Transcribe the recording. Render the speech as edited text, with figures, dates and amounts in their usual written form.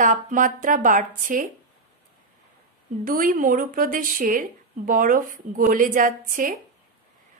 তাপমাত্রা বাড়ছে। দুই মরুপ্রদেশের বরফ গলে যাচ্ছে।